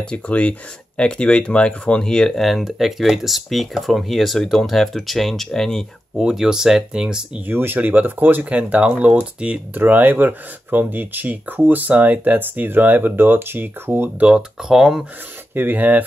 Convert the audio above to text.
Automatically activate the microphone here and activate the speaker from here, so you don't have to change any audio settings usually. But of course you can download the driver from the Jeecoo site. That's the driver.jeecoo.com. Here we have